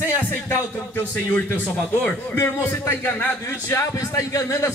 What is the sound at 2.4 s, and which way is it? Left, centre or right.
A man's voice, left.